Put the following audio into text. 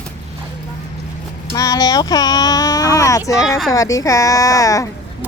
มาแล้วค่ะ เสือค่ะสวัสดีค่ะ